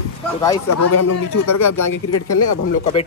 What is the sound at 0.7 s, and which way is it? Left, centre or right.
A man's voice, left.